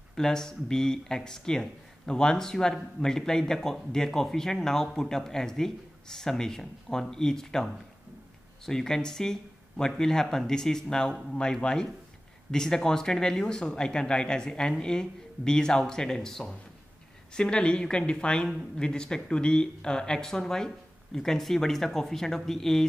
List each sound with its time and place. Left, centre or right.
0.1 s speech: centre